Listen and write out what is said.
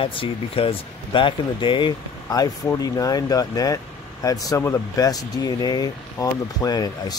Etsy because back in the day, i49.net had some of the best DNA on the planet. I